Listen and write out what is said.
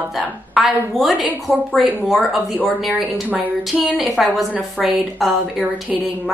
Them. I would incorporate more of The Ordinary into my routine if I wasn't afraid of irritating